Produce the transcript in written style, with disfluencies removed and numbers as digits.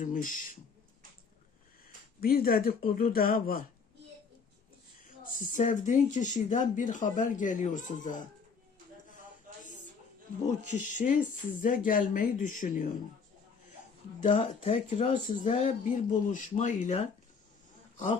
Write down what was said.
Bir dedikodu daha var. Sevdiğin kişiden bir haber geliyor size. Bu kişi size gelmeyi düşünüyor. Tekrar size bir buluşma ile.